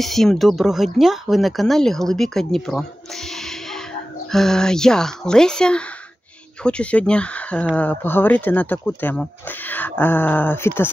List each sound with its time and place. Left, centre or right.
0.0 s speech: centre
4.3 s speech: centre; by 10.9 s left